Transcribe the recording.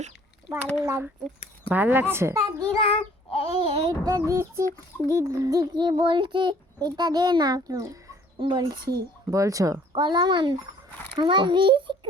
ভালো লাগছে। ভাল লাগছে। একটা দিলাম, এইটা দিচ্ছি, দিদিকে বলছি এটা দে না বলছি। বলছো। কলম আমার।